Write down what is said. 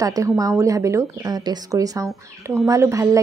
তাতে সোমাওঁ বুলি ভাবিলোঁ, টেষ্ট কৰি চাওঁ। তো সোমালোঁ, ভাল।